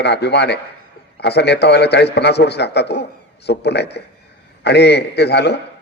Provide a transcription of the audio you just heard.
अभिमान आहे. असा नेता व्हायला 40-50 वर्ष लागतात हो, सोपं नाही ते. आणि ते झालं.